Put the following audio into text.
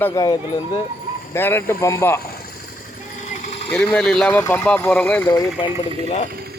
காயத்துலேருந்து Direct Pamba, Erumeli இல்லாமல் பம்பா போகிறவங்க இந்த வழியை பயன்படுத்திக்கலாம்.